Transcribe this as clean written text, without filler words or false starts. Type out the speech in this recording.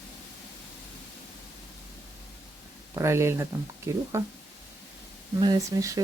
Паралельно там Кирюха мене смішив.